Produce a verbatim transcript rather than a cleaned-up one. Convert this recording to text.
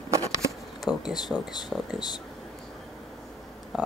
Focus, focus, focus.